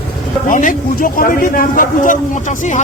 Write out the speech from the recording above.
অনেক পুজো কমিটি দুর্গাপুজোর 85।